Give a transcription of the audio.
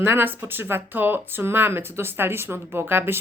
Na nas spoczywa to, co mamy, co dostaliśmy od Boga, byśmy